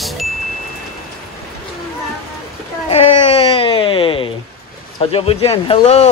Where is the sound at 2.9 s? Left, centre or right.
Centre.